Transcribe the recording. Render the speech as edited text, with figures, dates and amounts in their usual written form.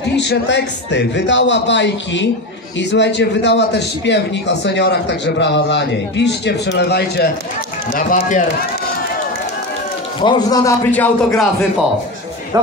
Pisze teksty, wydała bajki i słuchajcie, wydała też śpiewnik o seniorach, także brawa dla niej. Piszcie, przelewajcie na papier. Można nabyć autografy po.